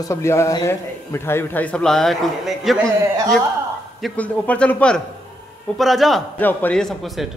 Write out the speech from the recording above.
सब ले आया है, मिठाई विठाई सब लाया है। ये कुल ऊपर चल, ऊपर ऊपर आजा, जा ऊपर, ये सबको सेट।